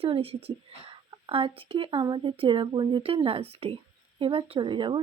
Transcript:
চলে এসেছি। আজকে আমাদের চেরাপুঞ্জিতে লাস্ট ডে, এবার চলে যাব।